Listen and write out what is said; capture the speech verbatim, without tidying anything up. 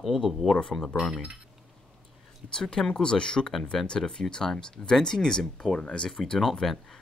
All the water from the bromine. The two chemicals are shook and vented a few times. Venting is important, as if we do not vent,